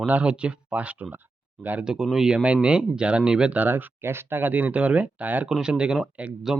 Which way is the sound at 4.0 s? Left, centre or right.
Right.